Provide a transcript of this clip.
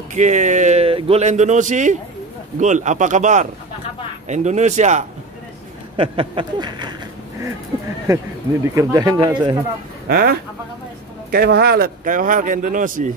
Oke, gol Indonesia. Gol, apa kabar? Indonesia. Ini dikerjain saya. Hah? Kayak halak Indonesia.